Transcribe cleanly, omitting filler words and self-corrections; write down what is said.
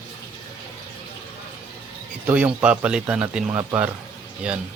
Ito yung papalitan natin mga par. Yan.